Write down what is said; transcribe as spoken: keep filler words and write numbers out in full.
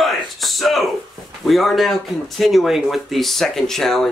Right, so we are now continuing with the second challenge.